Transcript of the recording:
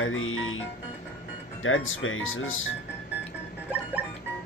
The dead spaces.